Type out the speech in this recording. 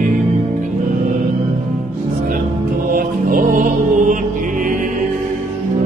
Minket, Szent Atya Úr.